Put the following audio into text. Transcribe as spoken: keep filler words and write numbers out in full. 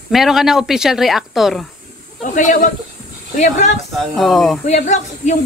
Meron ka na official reactor. O kaya wag Kuya Brooks, Oo. Kuya Brooks, yung